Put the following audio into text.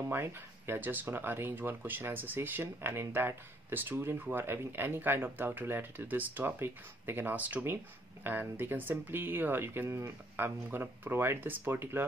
Mind. We are just going to arrange one question answer session, and in that the student who are having any kind of doubt related to this topic, they can ask to me, and they can simply I'm gonna provide this particular.